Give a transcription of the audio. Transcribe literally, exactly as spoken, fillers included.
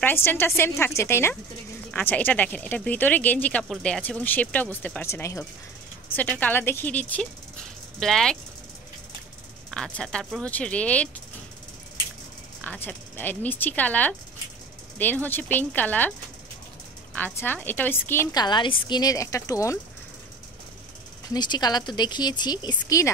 Price রেঞ্জটা same থাকছে, তাই না? আচ্ছা, এটা দেখেন, এটা ভিতরে গেঞ্জি কাপড় দেওয়া আছে এবং শেপটাও বুঝতে পারছেন I hope. So এটার কালার দেখিয়ে দিচ্ছি, ব্ল্যাক, আচ্ছা তারপর হচ্ছে রেড, আচ্ছা মিষ্টি কালার, দেন হচ্ছে পিঙ্ক কালার, আচ্ছা এটাও স্কিন কালার, স্কিনের একটা টোন, মিষ্টি কালার তো দেখিয়েছি, স্কিন।